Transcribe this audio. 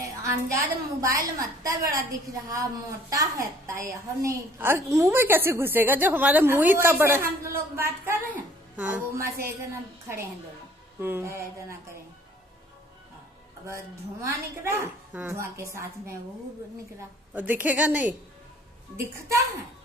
अंदाज मोबाइल में इतना बड़ा दिख रहा, मोटा है यह नहीं। और मुंह में कैसे घुसेगा जब हमारा मुंह ही इतना बड़ा। हम लोग बात कर रहे हैं। हाँ। और वो माँ से इतना खड़े हैं दोनों। तो इतना करें, अब धुआं निकला। हाँ। धुआं के साथ में वो निकला। और दिखेगा नहीं? दिखता है।